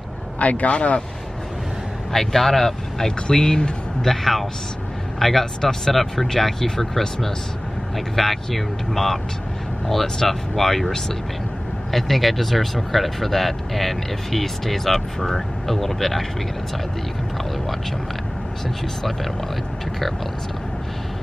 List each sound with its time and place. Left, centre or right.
0.4 s a man's voice: left
2.1 s speech: centre
3.3 s speech: left
4.0 s speech: centre
5.6 s speech: centre
10.2 s speech: centre
11.9 s speech: centre